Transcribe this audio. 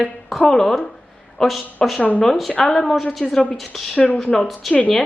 kolor osiągnąć, ale możecie zrobić trzy różne odcienie.